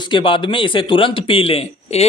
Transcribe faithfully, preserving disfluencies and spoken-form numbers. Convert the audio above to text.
उसके बाद में इसे तुरंत पी लें। एक।